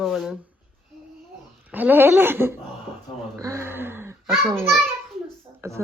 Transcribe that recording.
Babanın. Hele hele. Aa, atamadım ya. Atamıyor. Yapmasın.